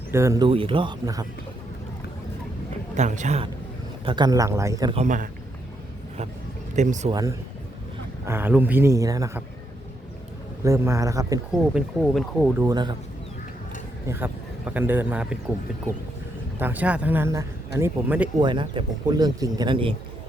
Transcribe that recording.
เดินดูอีกรอบนะครับ ต่างชาติพากันหลั่งไหลกันเข้ามา ครับ เต็มสวน ลุมพินีแล้วนะครับ เริ่มมาแล้วครับ เป็นคู่เป็นคู่เป็นคู่ดูนะครับ นี่ครับพากันเดินมาเป็นกลุ่มเป็นกลุ่ม ต่างชาติทั้งนั้นนะ อันนี้ผมไม่ได้อวยนะ แต่ผมพูดเรื่องจริงแค่นั้นเอง